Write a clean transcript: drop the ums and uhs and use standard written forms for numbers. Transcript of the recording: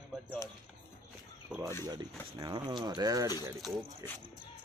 થોડો આડી આડી ખેંચને. હા, ready ready, okay.